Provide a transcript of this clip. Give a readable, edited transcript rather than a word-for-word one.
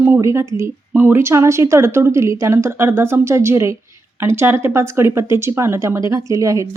मोहरी घातली. मोहरी छान अशी तडतडू दिली. त्यानंतर अर्धा चमचा जिरे आणि 4 ते 5 कढीपत्त्याची पानं त्यामध्ये घातलेली आहेत.